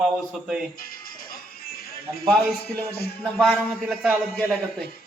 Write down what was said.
पाऊस होतोय आणि 22 किलोमीटर इथनं बारामतीला चालत गेला का.